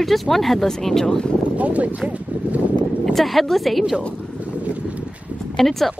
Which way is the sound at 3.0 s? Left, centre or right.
Centre.